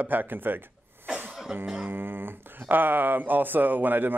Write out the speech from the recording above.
Webpack config. Also, when I did my